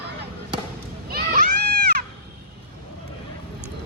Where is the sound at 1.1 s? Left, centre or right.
Right.